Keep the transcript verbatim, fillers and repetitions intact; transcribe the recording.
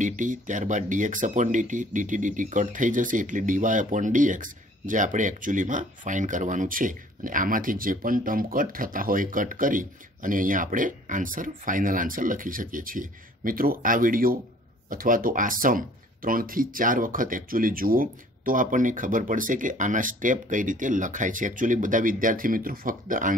DT, ત્યારબાદ dx upon dt. Dt dt cut થઈ જશે, એટલે DY upon dx જે આપણે એકચ્યુઅલીમાં ફાઇન્ડ કરવાનું છે. અને આમાંથી જે પણ ટર્મ કટ થતા હોય, કટ કરી અને અહીંયા આપણે answer, final answer લખી શકીએ છીએ. મિત્રો, આ વિડીયો અથવા તો આ સમ ત્રણથી ચાર વખત એકચ્યુઅલી જુઓ તો આપણને ખબર પડશે કે આના સ્ટેપ કઈ રીતે લખાય છે. એકચ્યુઅલી બધા વિદ્યાર્થી મિત્રો ફક્ત.